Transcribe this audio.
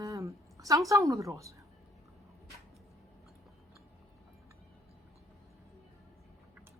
쌍쌍으로 들어갔어요.